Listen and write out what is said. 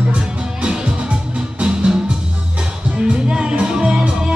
Từ đây bên.